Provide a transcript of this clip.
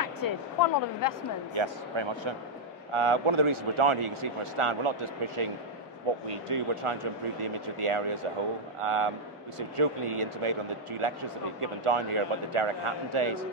Attracted quite a lot of investments. Yes, very much so. One of the reasons we're down here, you can see from our stand, we're not just pushing what we do, we're trying to improve the image of the area as a whole. We sort of jokingly intimate on the two lectures that we've given down here about the Derek Hatton days.